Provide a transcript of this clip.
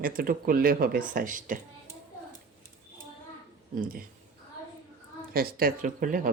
এতটুকু করলে হবে সাইজটা, সাইজটা এতটুকু করলে হবে।